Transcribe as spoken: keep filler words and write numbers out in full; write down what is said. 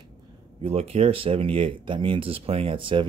You look here, seventy-eight. That means it's playing at seventy.